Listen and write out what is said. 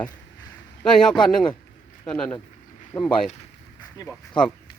ได้เฮาก้อนหนึ่งอะ นั่นๆๆ น้ำใบ นี่บ่ ครับ